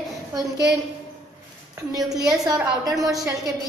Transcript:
उनके न्यूक्लियस और outer most shell के बीच।